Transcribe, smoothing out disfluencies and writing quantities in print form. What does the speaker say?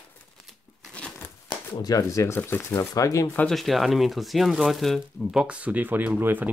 Und ja, die Serie ist ab 16 Jahren freigegeben. Falls euch der Anime interessieren sollte, Box zu DVD und Blu-ray verlinke.